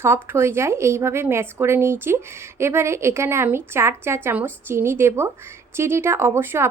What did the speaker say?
Soft হয়ে যায়, এইভাবে ম্যাশ করে নিয়েছি। এবারে এখানে আমি 4 চা চামচ চিনি দেব। চিনিটা অবশ্য।